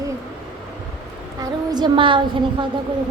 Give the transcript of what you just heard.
আর ওই যে মা ওইখানে খাওয়া দাওয়া করে।